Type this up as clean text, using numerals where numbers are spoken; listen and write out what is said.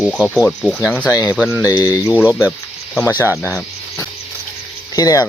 ลูกข้าวโพดปลูกหยังใส่ให้เพิ่นได้อยู่หลบแบบธรรมชาตินะครับ ที่แรก